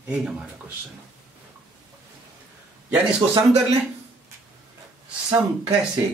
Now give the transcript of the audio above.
यही हमारा क्वेश्चन है। यानी इसको सम कर लें। सम कैसे?